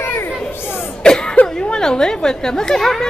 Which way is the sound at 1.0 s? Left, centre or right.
Left.